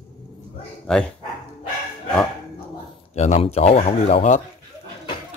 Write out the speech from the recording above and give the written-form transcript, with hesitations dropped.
Đây. Đó. Giờ nằm chỗ mà không đi đâu hết.